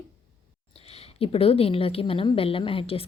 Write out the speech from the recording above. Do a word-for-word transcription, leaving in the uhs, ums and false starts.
ఇప్పుడు దీనిలోకి మనం బెల్లం యాడ్ చేసుకుందాం.